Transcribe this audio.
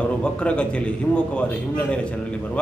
ಅವರು ವಕ್ರಗತಿಯಲ್ಲಿ ಹಿಮ್ಮುಖವಾದ ಹಿನ್ನಡೆಯ ಚಲನೆಯಲ್ಲಿ ಬರುವ.